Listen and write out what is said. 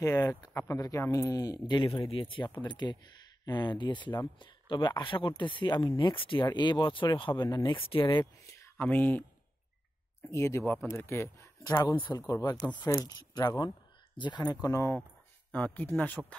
আপনাদেরকে আমি ডেলিভারি দিয়েছি, আপনাদেরকে দিয়েছিলাম। তবে আশা করতেছি আমি নেক্সট ইয়ার, এই বছরে হবে না, নেক্সট ইয়ারে আমি ইয়ে দেবো আপনাদেরকে, ড্রাগন সেল করবো, একদম ফ্রেশ ড্রাগন, যেখানে কোনো কীটনাশক।